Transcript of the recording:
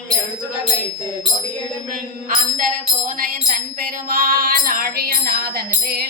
எழுதுடர் வைத்து கொடியிடுமின். அந்தர கோனையன் தன் பெருமான் ஆழியநாதன்.